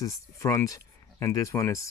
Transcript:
Is front and this one is